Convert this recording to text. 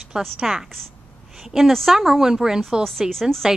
plus tax. In the summer, when we're in full season, say